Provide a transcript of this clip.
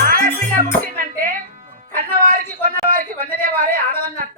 ఆడపిల్ల పుట్టిందంటే కన్నవారికి కొన్నవారికి వన్నదేవారే ఆడదన్నట్టు.